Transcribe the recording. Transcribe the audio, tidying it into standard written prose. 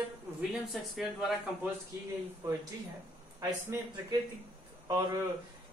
William Shakespeare द्वारा compose की गई पोएट्री है। इसमें प्रकृति और